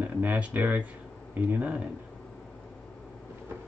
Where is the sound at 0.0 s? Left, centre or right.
Right.